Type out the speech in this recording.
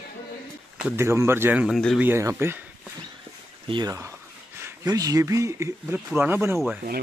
तो दिगंबर जैन मंदिर भी है यहाँ पे, ये रहा। यार ये भी मतलब पुराना बना हुआ है।